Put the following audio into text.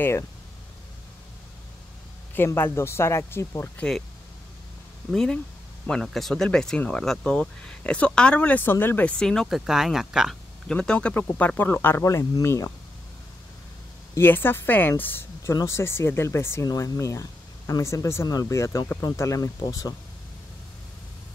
Que embaldosar aquí porque, miren, bueno, que eso es del vecino, ¿verdad? Todo, esos árboles son del vecino que caen acá. Yo me tengo que preocupar por los árboles míos. Y esa fence, yo no sé si es del vecino o es mía. A mí siempre se me olvida, tengo que preguntarle a mi esposo.